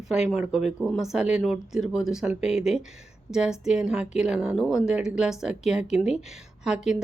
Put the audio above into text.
Fry ಮಾಡ್ಕೋಬೇಕು. ಮಸಾಲೆ ನೋಡ್ತಿರ್ಬೋದು, ಸ್ವಲ್ಪ ಇದೆ, ಜಾಸ್ತಿ ಏನು ಹಾಕಿಲ್ಲ ನಾನು. ಒಂದೆರಡು ಗ್ಲಾಸ್ ಅಕ್ಕಿ ಹಾಕಿನಿ. ಹಾಕಿಂದ.